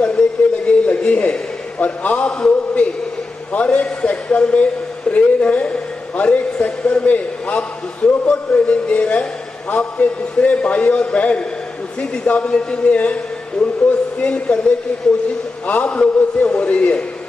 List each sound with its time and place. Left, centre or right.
0.7 s a man's voice: left
15.6 s a man's voice: left